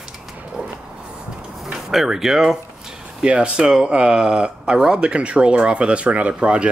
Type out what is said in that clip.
There we go. Yeah, so I robbed the controller off of this for another project.